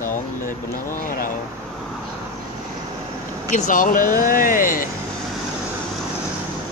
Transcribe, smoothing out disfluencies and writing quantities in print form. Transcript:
สองเลยบนน้อเรา กินสองเลย